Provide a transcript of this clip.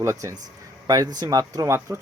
Change. Price দিচ্ছি মাত্র মাত্র।